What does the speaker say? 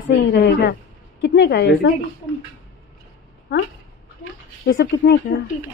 ऐसे ही रहेगा। कितने का है ये सब? हाँ, ये सब कितने का है?